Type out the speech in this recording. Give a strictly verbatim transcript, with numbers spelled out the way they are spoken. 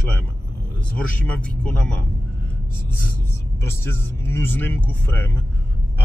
S horšíma výkonama, s, s, prostě s nuzným kufrem.